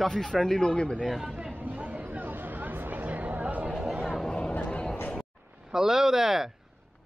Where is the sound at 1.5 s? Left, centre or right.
Right.